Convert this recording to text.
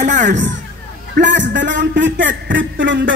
Plus dalawang ticket trip to London.